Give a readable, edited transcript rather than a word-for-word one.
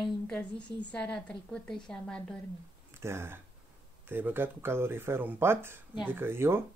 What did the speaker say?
Încălzit și în seara trecută și am adormit. Da. Te-ai băgat cu caloriferul în pat, Da. Adică eu.